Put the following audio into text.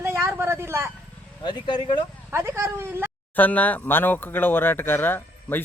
ಯಾರು ಬರೋದಿಲ್ಲ. ಅಧಿಕಾರಿಗಳು? ಅಧಿಕಾರವೂ ಇಲ್ಲ. ಸಣ್ಣ ಮಾನವ ಹಕ್ಕುಗಳ ಹೋರಾಟಗಾರ.